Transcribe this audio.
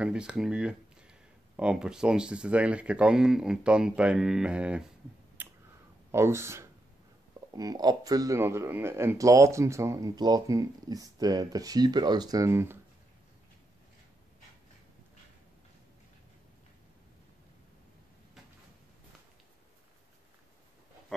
Ein bisschen Mühe, aber sonst ist es eigentlich gegangen. Und dann beim Abfüllen oder Entladen, so, Entladen ist der Schieber aus den